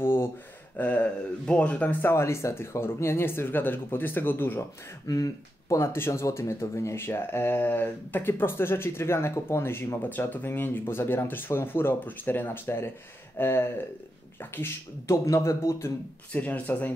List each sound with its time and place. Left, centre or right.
0.0 s a sound: left
0.7 s speech: left
2.0 s speech: left
5.0 s speech: left
5.8 s speech: left
15.0 s speech: left
16.3 s speech: left